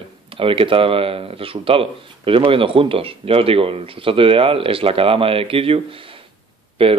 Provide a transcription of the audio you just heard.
A ver qué tal el resultado. Lo iremos viendo juntos. Ya os digo, el sustrato ideal es la Akadama de Kiryu, pero